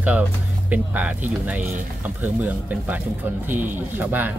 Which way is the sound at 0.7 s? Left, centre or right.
Centre.